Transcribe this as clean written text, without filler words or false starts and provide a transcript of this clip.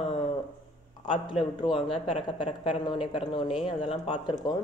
ஆற்றுல விட்டுருவாங்க. பிறந்தோடனே அதெல்லாம் பார்த்துருக்கோம்.